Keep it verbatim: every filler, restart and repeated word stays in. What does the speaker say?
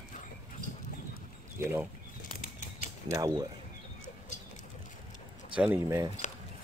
You know? Now what? I'm telling you, man.